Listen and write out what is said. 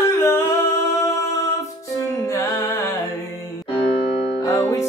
Love tonight. I will.